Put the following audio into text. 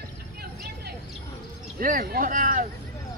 Bien, horas.